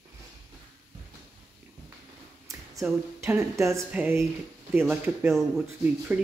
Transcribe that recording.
So tenant does pay the electric bill, which would be pretty